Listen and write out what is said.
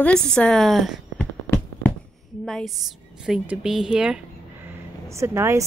This is a nice thing to be here. It's a nice.